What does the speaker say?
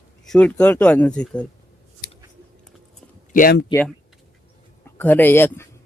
Shoot કરતો જ નથી ઘરે, કેમ કે ઘરે એક.